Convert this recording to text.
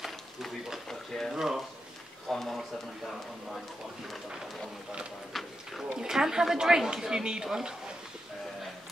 On 107 FM, online, You can have a drink if you need one.